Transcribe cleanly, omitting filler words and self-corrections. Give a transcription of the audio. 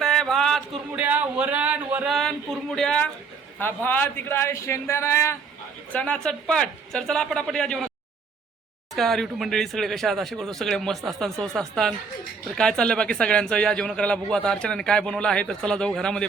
आहे भात, कुरमुड्या, वरण, वरण, कुरमुड्या, हा भात इकडं आहे, शेंगदाणा, चणा चटपट. चल चला, पटापट या जेवण. नमस्कार युट्यूब मंडळी, सगळे कशा आहात? असे करतो सगळे मस्त असताना, स्वस्त असताना. तर काय चाललंय बाकी सगळ्यांचं? या जेवण करायला बघू आता अर्चनाने काय बनवलं आहे. तर चला जाऊ घरामध्ये.